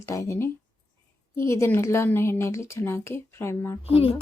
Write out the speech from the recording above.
ಇದ್ದೀನಿ. ಈಗ ಇದನ್ನೆಲ್ಲ ಎಣ್ಣೆಯಲ್ಲಿ ಚೆನ್ನಾಗಿ ಫ್ರೈ ಮಾಡಿಕೊಂಡು.